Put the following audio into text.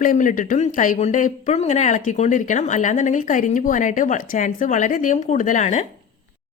ഫ്ലെയിമിലിട്ടിട്ടും കൈകൊണ്ട് എപ്പോഴും ഇങ്ങനെ ഇളക്കിക്കൊണ്ടിരിക്കണം. അല്ലാന്നുണ്ടെങ്കിൽ കരിഞ്ഞു പോകാനായിട്ട് ചാൻസ് വളരെയധികം കൂടുതലാണ്.